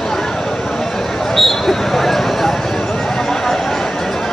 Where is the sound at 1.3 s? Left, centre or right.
Centre.